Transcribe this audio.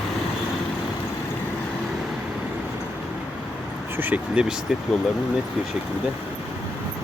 Şu şekilde bisiklet yollarını net bir şekilde.